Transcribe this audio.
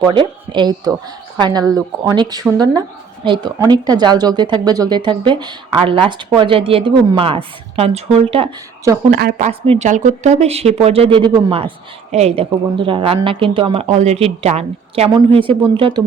পরে এই তো ফাইনাল লুক, অনেক সুন্দর না? এই তো অনেকটা জাল জ্বলতে থাকবে, জ্বলতে থাকবে। আর লাস্ট পর্যায়ে দিয়ে দিব মাছ, কারণ ঝোলটা যখন আর 5 মিনিট জাল করতে হবে সে পর্যায়ে দিয়ে দিব মাছ। এই দেখো বন্ধুরা, রান্না কিন্তু আমার অলরেডি ডান। কেমন হয়েছে বন্ধুরা?